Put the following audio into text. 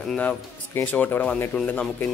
എന്ന സ്ക്രീൻഷോട്ട് ഇവിടെ വന്നിട്ടുണ്ട്. നമുക്ക്.